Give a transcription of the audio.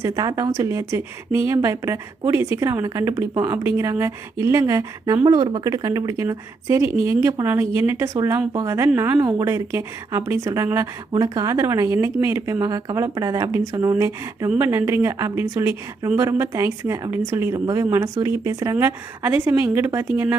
தாத்தாவும் சொல்லியாச்சு, நீ ஏன் பயப்படுற, கூடிய சீக்கிரம் அவனை கண்டுபிடிப்போம் அப்படிங்கிறாங்க. இல்லைங்க, நம்மளும் ஒரு பக்கெட்டு கண்டுபிடிக்கணும். சரி, நீ எங்கே போனாலும் என்னட்ட சொல்லாமல் போகாத, நானும் உன் கூட இருக்கேன் அப்படின்னு சொல்கிறாங்களா. உனக்கு ஆதரவை நான் என்றைக்குமே இருப்பேன் மகா, கவலைப்படாத அப்படின்னு சொன்னோடனே ரொம்ப நன்றிங்க அப்படின்னு சொல்லி ரொம்ப ரொம்ப தேங்க்ஸுங்க அப்படின்னு சொல்லி ரொம்பவே மனசூருகி பேசுகிறாங்க. அதே சமயம் எங்கிட்டு பார்த்தீங்கன்னா.